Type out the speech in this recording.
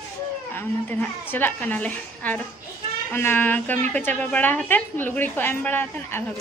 ᱟᱨ ᱚᱱᱟᱛᱮ ᱱᱟᱦᱟᱜ ᱪᱟᱞᱟᱜ ᱠᱟᱱᱟᱞᱮ᱾ ᱟᱨ ᱚᱱᱟ ᱠᱟᱹᱢᱤ ᱠᱚ ᱪᱟᱵᱟ ᱵᱟᱲᱟ ᱠᱟᱛᱮᱫ, ᱞᱩᱜᱽᱲᱤ ᱠᱚ ᱮᱢ ᱵᱟᱲᱟ ᱠᱟᱛᱮᱫ ᱟᱨᱦᱚᱸ᱾